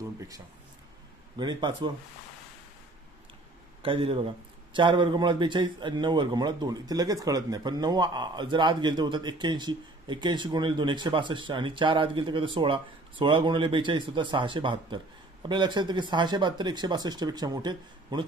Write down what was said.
2पेक्षा. गणित पाचवं काय दिले बघा, 4 वर्गमुळात 42 आणि 9 वर्गमुळात 2. इथे लगेच कळत नाही, पण 9 जर आत गेले तर होतात 81, 81 गुणिले 2 162 आणि 4 आत गेले तर 16, 16 गुणिले 42 होतात 672. आपल्या लक्षात येतं की 672 162 पेक्षा मोठे, म्हणून.